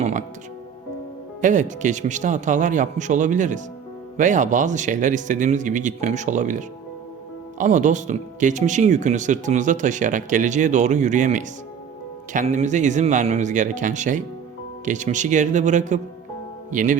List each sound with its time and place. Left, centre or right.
0.0 s music: centre
1.4 s speech: right